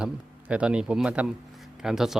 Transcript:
ครับ แต่ตอนนี้ผมมาทำการทดสอบ